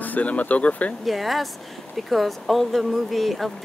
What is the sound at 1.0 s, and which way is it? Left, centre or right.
Speech, centre.